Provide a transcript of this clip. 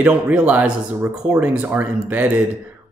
They don't realize is the recordings are embedded.